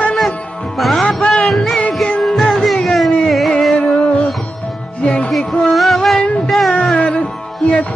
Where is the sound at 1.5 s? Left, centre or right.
Centre.